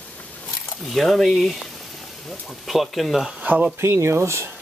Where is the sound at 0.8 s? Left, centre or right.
Centre.